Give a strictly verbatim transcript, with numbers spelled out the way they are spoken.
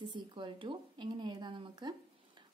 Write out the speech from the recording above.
Is equal to എങ്ങനെ എഴുതാം നമുക്ക്?